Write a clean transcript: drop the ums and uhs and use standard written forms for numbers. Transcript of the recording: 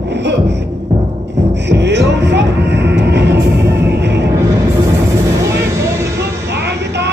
Tiểu sóc, cuối cùng thất bại với ta.